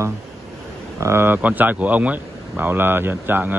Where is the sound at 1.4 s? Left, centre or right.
Right.